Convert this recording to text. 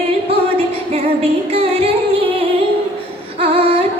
പോതിൽ നബി കരഞ്ഞേ. ആ.